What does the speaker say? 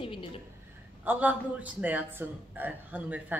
Sevinirim. Allah nur içinde yatsın hanımefendi.